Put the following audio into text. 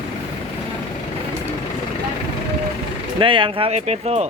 ได้ยังครับเอสเปรสโซ่